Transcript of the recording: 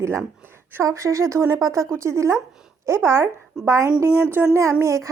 দিলাম। সবশেষে ধনে পাতা কুচি দিলাম। এবার বাইন্ডিংয়ের জন্যে আমি এখানে।